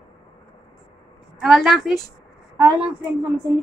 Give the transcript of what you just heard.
அவள் தான் ஃபிஷ், அவள் தான் ஃப்ரெண்ட்ஸ். நம்ம செஞ்சு.